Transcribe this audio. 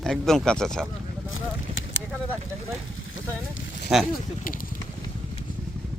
একদম কাঁচা ছাল। হ্যাঁ।